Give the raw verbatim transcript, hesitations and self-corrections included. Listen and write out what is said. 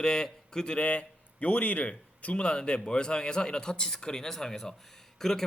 그들의 요리를 주문하는데 뭘 사용해서? 이런 터치 스크린을 사용해서. 그렇게.